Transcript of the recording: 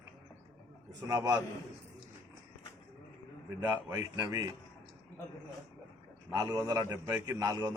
హుస్నాబాద్ బిడ్డ వైష్ణవి 470కి 400.